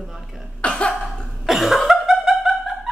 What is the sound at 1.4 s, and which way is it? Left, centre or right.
Cough, centre.